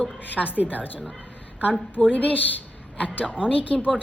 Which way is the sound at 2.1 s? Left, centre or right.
Left.